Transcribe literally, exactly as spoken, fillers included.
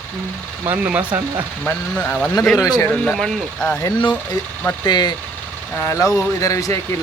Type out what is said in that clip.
ಮಣ್ಣು ಮಸಾಲ. ಮಣ್ಣು, ಆ, ಮಣ್ಣದ ವಿಷಯ. ಮಣ್ಣು. ಆ, ಹೆಣ್ಣು ಇ- ಮತ್ತೆ ಲವ್ ಇದರ ವಿಷಯಕ್ಕೆ.